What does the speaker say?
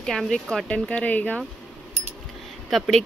Cambric cotton का रहेगा। कपड़े।